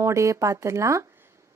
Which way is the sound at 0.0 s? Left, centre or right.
Right.